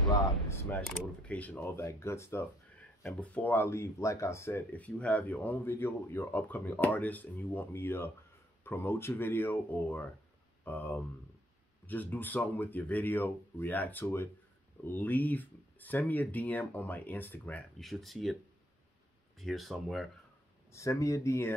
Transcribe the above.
Subscribe and smash the notification, all that good stuff. And before I leave, like I said, if you have your own video, you're an upcoming artist, and you want me to promote your video or just do something with your video, react to it, send me a DM on my Instagram. You should see it here somewhere. Send me a DM.